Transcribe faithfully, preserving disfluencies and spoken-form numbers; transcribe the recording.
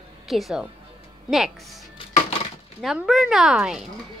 Okay, so next. Number nine.